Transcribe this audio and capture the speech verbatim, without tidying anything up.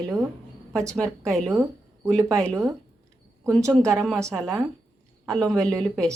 పచ్చిమిరపకాయలు, ఉల్లిపాయలు, కొంచెం గరం మసాలా, అల్లం వెల్లుల్లి పేస్ట్.